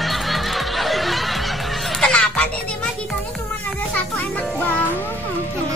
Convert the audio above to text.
Kenapa Dede mah dinonya cuma ada satu, enak banget.